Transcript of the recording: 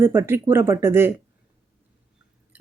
பற்றி கூறப்பட்டது.